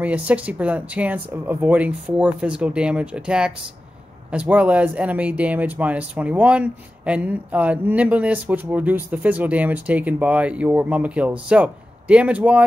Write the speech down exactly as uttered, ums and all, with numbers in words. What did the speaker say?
A sixty percent chance of avoiding four physical damage attacks, as well as enemy damage minus twenty-one, and uh, nimbleness, which will reduce the physical damage taken by your Mumakils. So, damage-wise,